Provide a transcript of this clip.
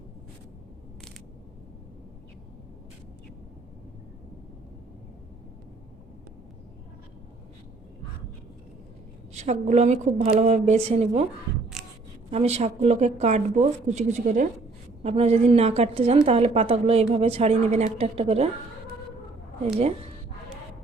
শাকগুলো আমি খুব ভালোভাবে বেছে নেব। আমি শাকগুলোকে কাটবো কুচি কুচি করে। আপনারা যদি না কাটতে চান তাহলে পাতাগুলো এভাবে ছাড়িয়ে নেবেন একটা একটা করে। এই যে।